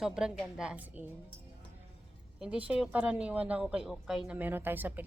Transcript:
Sobrang ganda as in. Hindi siya yung karaniwan na ukay-ukay na meron tayo sa Pilipinas.